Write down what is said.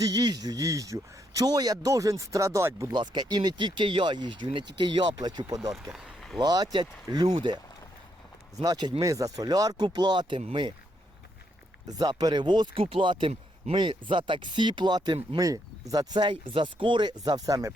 Їжджу, їжджу. Чого я должен страдати, будь ласка? І не тільки я їжджу, не тільки я плачу податки. Платять люди. Значить, ми за солярку платимо, ми за перевозку платимо, ми за таксі платимо, ми за цей, за скори, за все ми.